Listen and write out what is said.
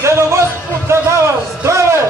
Дано Господ да дава здраве!